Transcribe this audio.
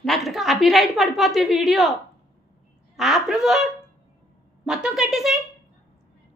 నాకు copy right పడిపోద్ది video. ఆపు నువ్వు, మొత్తం కట్టేసాయి.